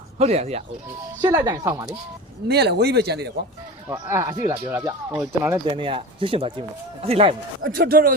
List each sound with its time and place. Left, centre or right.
0.2 s speech: right
2.5 s speech: right
3.8 s speech: centre
7.6 s speech: right